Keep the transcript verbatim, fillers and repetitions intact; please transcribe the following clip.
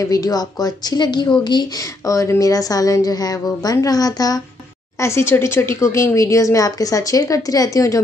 Video आपको अच्छी लगी होगी। और मेरा सालन जो है वो बन रहा था। ऐसी छोटी छोटी कुकिंग वीडियोस मैं आपके साथ शेयर करती रहती हूँ जो।